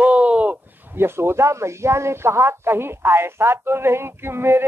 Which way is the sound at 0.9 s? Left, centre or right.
Right.